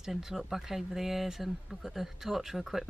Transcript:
To look back over the years and look at the torture equipment.